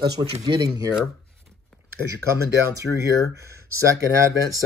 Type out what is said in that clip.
That's what you're getting here as you're coming down through here. Second Advent,